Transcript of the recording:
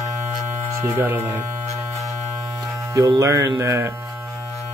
So you gotta like, you'll learn that.